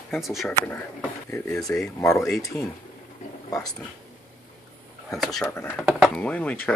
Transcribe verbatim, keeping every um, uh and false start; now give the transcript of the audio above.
Pencil sharpener. It is a Model eighteen Boston pencil sharpener. And when we try